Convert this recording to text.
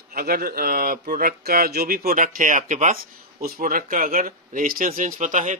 अगर प्रोडक्ट का जो भी प्रोडक्ट है आपके पास, उस प्रोडक्ट का अगर रेजिस्टेंस रेंज पता है।